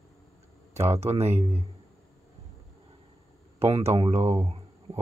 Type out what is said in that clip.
Cov tuab neeg poob ntoo lauj, ua.